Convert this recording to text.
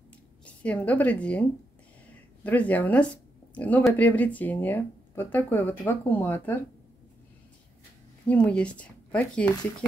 Всем добрый день! Друзья, у нас новое приобретение. Вот такой вот вакууматор. К нему есть пакетики.